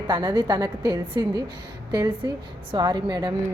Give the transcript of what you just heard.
తనది తనకు తెలిసింది. తెలిసి సారీ మేడం.